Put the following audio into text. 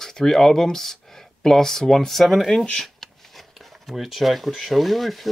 Three albums plus 1 7-inch, which I could show you if you